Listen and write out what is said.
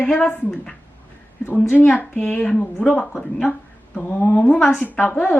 해봤습니다. 그래서 온준이한테 한번 물어봤거든요. 너무 맛있다고.